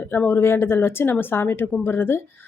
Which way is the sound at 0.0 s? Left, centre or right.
Left.